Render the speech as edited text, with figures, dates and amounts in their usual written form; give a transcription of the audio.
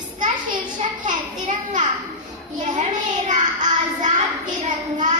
इसका शीर्षक है तिरंगा। यह मेरा आजाद तिरंगा।